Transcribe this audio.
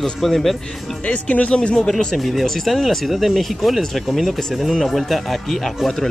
Los pueden ver. Es que no es lo mismo verlos en video. Si están en la Ciudad de México, les recomiendo que se den una vuelta aquí a Cuatro.